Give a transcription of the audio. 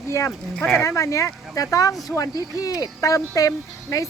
เยี่ยม เพราะฉะนั้นวันนี้จะต้องชวนพี่ๆเติมเต็มใน